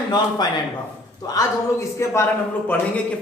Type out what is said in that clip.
Non finite verb. तो आज हम लोग इसके बारे में हम लोग पढ़ेंगे कि।